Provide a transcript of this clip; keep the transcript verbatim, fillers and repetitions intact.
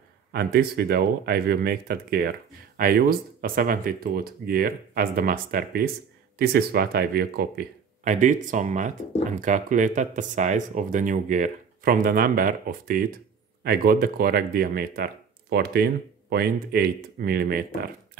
And this video I will make that gear. I used a seventy tooth gear as the masterpiece. This is what I will copy. I did some math and calculated the size of the new gear. From the number of teeth, I got the correct diameter, fourteen point eight millimeters.